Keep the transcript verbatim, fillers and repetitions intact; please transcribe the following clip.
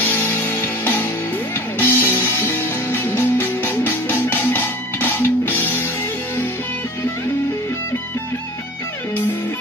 (no speech)